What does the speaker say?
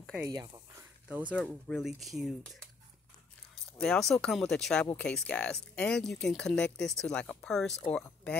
Okay, y'all, those are really cute. They also come with a travel case, guys, and you can connect this to like a purse or a bag.